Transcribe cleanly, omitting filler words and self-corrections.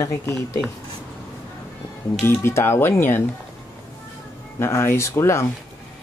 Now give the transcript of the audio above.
Nakikita eh. Kung bibitawan yan, naayos ko lang.